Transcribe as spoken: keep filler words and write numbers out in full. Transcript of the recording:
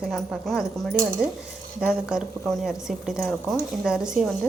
செய்யலான்னு பார்க்கலாம். அதுக்கு முன்னாடி வந்து ஏதாவது கருப்பு கவுனி அரிசி இப்படி தான் இருக்கும். இந்த அரிசியை வந்து.